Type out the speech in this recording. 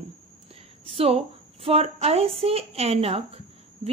So for I se ainak,